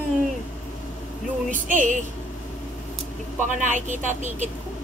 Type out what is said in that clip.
Lunes eh. Di pa nga nakikita ticket ko.